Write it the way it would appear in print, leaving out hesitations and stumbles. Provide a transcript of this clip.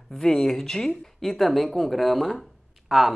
verde e também com grama